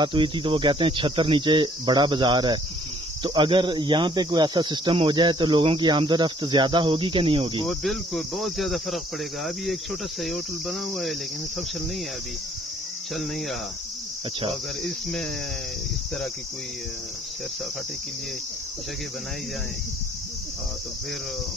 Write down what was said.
बात हुई थी तो वो कहते हैं छतर नीचे बड़ा बाजार है, तो अगर यहाँ पे कोई ऐसा सिस्टम हो जाए तो लोगों की आमदोरफ्त ज्यादा होगी कि नहीं होगी? वो बिल्कुल बहुत ज्यादा फर्क पड़ेगा। अभी एक छोटा सा होटल बना हुआ है लेकिन फंक्शन नहीं है, अभी चल नहीं रहा। अच्छा। तो अगर इसमें इस तरह की कोई सैर सपाटे के लिए जगह बनाई जाए तो फिर।